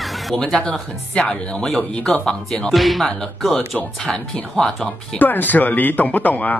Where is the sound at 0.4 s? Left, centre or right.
Centre.